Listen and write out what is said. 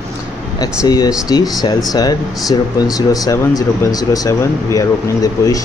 XAUUSD sell side 0.07 0.07. We are opening the position.